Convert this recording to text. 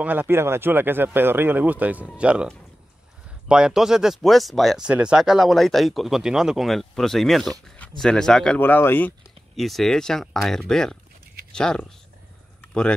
Ponga las pilas con la chula que ese pedorrillo le gusta, dice Charros. Vaya, entonces después, vaya, se le saca la voladita ahí, continuando con el procedimiento. Se le saca el volado ahí y se echan a hervir, charros. Por